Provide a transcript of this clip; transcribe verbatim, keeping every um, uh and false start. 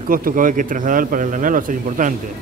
El costo que va a haber que trasladar para el Lanal va a ser importante.